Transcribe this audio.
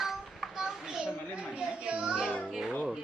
ค่อยมาเล่นใหม่นะ โอ้โห